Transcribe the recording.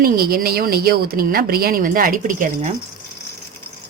நீங்கள் எண்ணெயோ நெய்யோ ஊற்றுனீங்கன்னா பிரியாணி வந்து அடி பிடிக்காதுங்க.